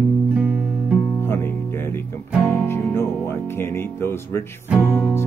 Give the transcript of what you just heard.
Honey, Daddy complains, you know I can't eat those rich foods.